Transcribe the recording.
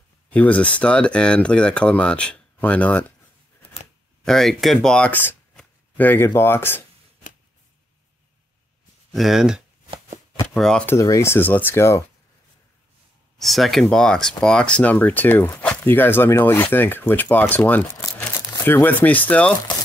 He was a stud, and look at that color match. Why not? All right, good box. Very good box. And we're off to the races. Let's go. Second box, box number 2. You guys let me know what you think. Which box won? If you're with me still,